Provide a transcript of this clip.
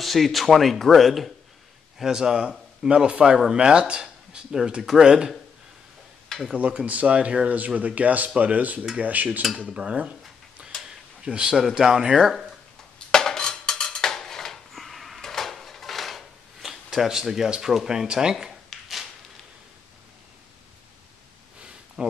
C20 grid has a metal fiber mat. There's the grid. Take a look inside here. This is where the gas spud is, where the gas shoots into the burner. Just set it down here. Attach to the gas propane tank. A